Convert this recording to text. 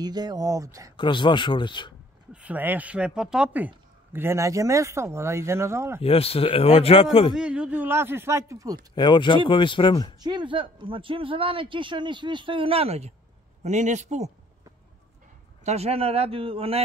Ide ovde. Kroz vašu ulicu. Sve potopi. Gde nađe mesto, voda ide na dole. Jeste, evo džakovi. Evo, vi ljudi ulazi svaki put. Evo džakovi spremni. Čim zavane kiša, oni svi staju na noge. Oni ne spu. Ta žena radi, ona je